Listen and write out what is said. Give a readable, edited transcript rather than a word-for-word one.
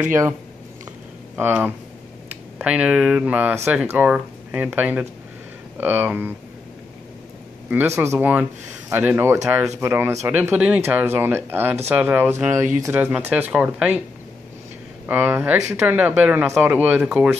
Video. Painted my second car, hand painted. And this was the one I didn't know what tires to put on it, so I didn't put any tires on it. I decided I was going to use it as my test car to paint. Actually turned out better than I thought it would. Of course,